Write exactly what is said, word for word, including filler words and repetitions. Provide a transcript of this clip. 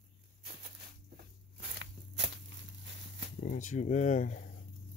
Not too bad.